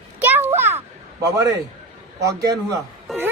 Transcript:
क्या हुआ? বাবারে, অজ্ঞান হুয়া।